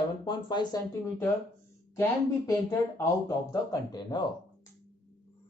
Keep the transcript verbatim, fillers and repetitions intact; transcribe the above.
Seven point five centimeter can be painted out of the container.